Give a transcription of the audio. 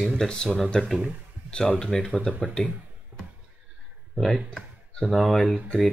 That's one of the tool. It's alternate for the putty, right? So now I'll create.